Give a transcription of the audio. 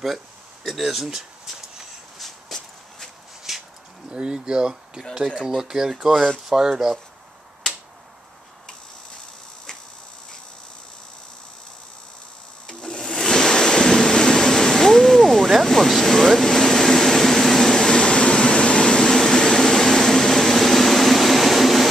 But it isn't. There you go. Take a look at it. Go ahead, fire it up. Ooh, that looks good.